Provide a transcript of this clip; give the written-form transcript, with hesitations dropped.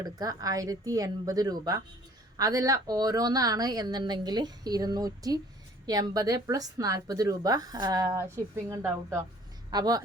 എടുക്കുക, 1080 രൂപ. അതല്ല ഓരോന്നാണ് എന്നുണ്ടെങ്കിൽ 280 പ്ലസ് 40 രൂപ ഷിപ്പിംഗ് ഉണ്ടാവും കേട്ടോ. അപ്പോൾ.